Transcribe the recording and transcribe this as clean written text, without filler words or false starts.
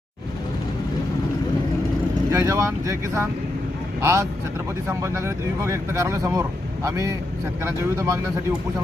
जय जवान जय किसान. आज छत्रपती संभाजीनगर येथील विभाग आयुक्त कार्यालयासमोर आम्ही शेतकऱ्यांच्या विविध मागण्यांसाठी उपोषण.